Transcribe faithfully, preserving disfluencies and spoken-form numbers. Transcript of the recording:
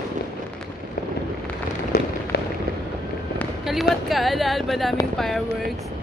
Kaliwat ka, alal, madaming fireworks.